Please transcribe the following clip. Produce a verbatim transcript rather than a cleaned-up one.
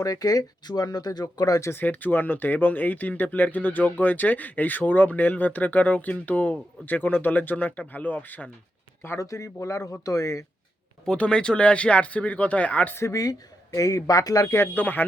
মোরেকে চুয়ান্নতে যোগ করা হয়েছে, সেট চুয়ান্নতে। এবং এই তিনটে প্লেয়ার কিন্তু যোগ হয়েছে। এই সৌরভ নেলভেত্রেকারও কিন্তু যে কোনো দলের জন্য একটা ভালো অপশান, ভারতেরই বোলার হতো এ। প্রথমেই চলে আসি আরসিবির কথায়। আরসিবি এই বাটলারকে একদম।